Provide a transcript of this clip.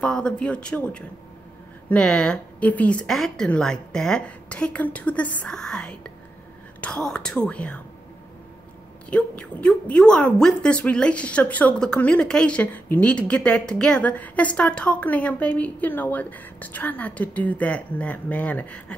Father of your children. Now, if he's acting like that, take him to the side. Talk to him. You are with this relationship, so the communication, you need to get that together and start talking to him, baby. You know what? To try not to do that in that manner.